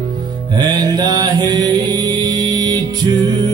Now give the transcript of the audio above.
And I hate to.